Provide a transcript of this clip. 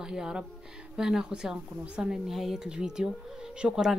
يا رب. فهنا اخوتي غنكون وصلنا لنهاية الفيديو. شكرا.